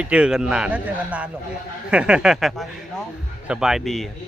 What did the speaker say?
เจอกันนาน ไม่เจอกันนานหรอก สบายดีเนาะ สบายดี